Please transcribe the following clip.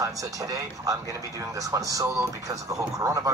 So today I'm going to be doing this one solo because of the whole coronavirus.